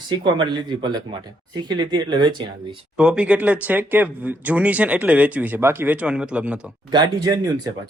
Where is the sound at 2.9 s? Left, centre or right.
Centre.